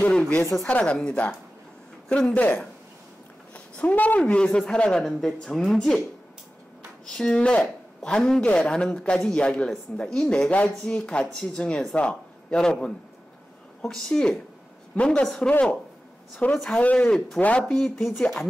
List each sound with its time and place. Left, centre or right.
0.1 s speech: centre
7.1 s a man's voice: centre
15.2 s speech: centre
16.4 s speech: centre